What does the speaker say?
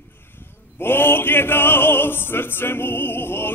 Bog je dao srce mu.